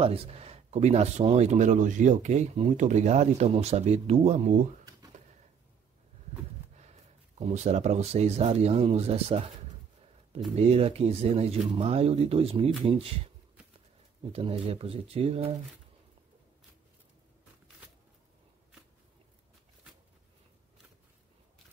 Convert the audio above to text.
Combinações, numerologia, ok? Muito obrigado. Então vamos saber do amor. Como será para vocês, arianos, essa primeira quinzena de maio de 2020. Muita energia positiva.